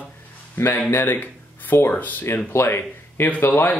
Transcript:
Magnetic force in play. If the light